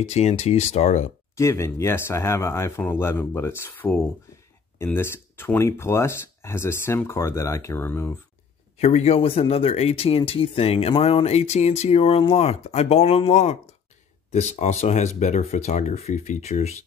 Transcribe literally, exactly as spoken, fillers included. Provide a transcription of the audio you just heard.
A T and T startup. Given, yes, I have an iPhone eleven, but it's full. And this twenty Plus has a SIM card that I can remove. Here we go with another A T and T thing. Am I on A T and T or Unlocked? I bought Unlocked. This also has better photography features.